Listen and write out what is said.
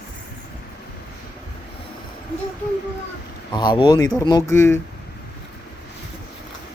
ആവോ, നീ തുറന്നു നോക്ക്.